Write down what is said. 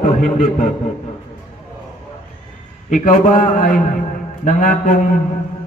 O hindi po? Ikaw ba ay nangakong